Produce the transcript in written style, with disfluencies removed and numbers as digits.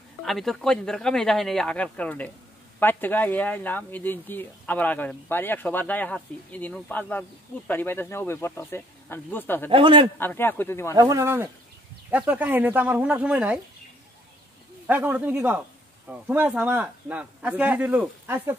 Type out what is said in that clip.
আমি তো কয়দিন ধরে কামে যাই না এই আগার কারণে। বাইর থেকে আইলাম এদিন কি আবার আগা বাড়ি 100 বার যাই হাসি, এদিন 5 বার কুটপাড়ি পাইতেছে না, ওবে পড়তাছে, আমি বুঝতেছে এখন আমি ট্যাগ করতে দিব না। এখন না, এত কাহিনী তো আমার শোনার সময় নাই। হ্যাঁ কমরা, তুমি কি কও? সময় আছে আমার? না। আজকে।